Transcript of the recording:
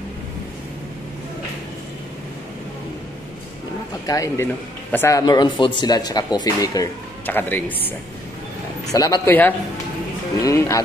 May mga pagkain din, no? Basta more on food sila, tsaka coffee maker, tsaka drinks. Salamat, kuya.